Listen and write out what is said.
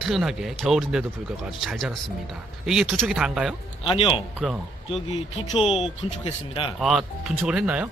튼튼하게 겨울인데도 불구하고 아주 잘 자랐습니다. 이게 두 촉이 다인가요? 아니요. 그럼 저기 두 촉 분촉했습니다. 아, 분촉을 했나요?